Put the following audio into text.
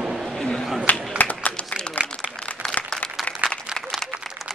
In the country. Should have stayed around for that.